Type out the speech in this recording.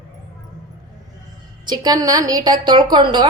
ಚಿಕನ್ನ ನೀಟಾಗಿ ತೊಳ್ಕೊಂಡು.